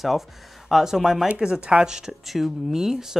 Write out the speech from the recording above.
So my mic is attached to me. So